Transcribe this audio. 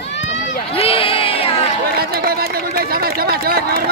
कोई बात नहीं, कोई बात नहीं, कोई शाबाश शाबाश शाबाश।